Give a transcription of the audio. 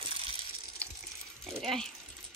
There we go.